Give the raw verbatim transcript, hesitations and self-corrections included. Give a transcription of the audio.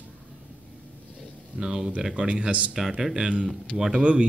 Now the recording has started, and whatever we